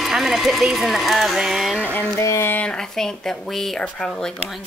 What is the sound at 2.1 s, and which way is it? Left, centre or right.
Speech, left.